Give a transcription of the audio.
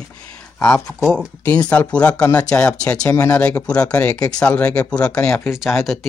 आपको 3 साल पूरा करना चाहे आप 6-6 महीना रह के पूरा करें, 1-1 साल रह के पूरा करें, या फिर चाहे तो।